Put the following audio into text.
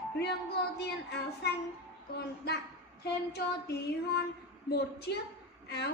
Riêng cô tiên áo xanh còn tặng thêm cho Tí Hon một chiếc áo.